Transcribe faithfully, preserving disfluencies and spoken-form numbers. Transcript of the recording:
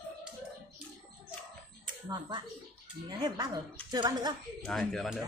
Ngon quá. Mình ăn hết một bát rồi, chơi bát nữa. Rồi, chơi bát nữa.